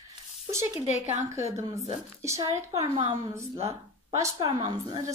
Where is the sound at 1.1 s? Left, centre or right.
Centre.